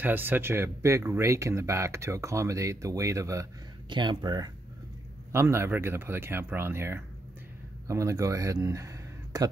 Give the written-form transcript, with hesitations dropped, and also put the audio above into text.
It has such a big rake in the back to accommodate the weight of a camper. I'm never going to put a camper on here. I'm going to go ahead and cut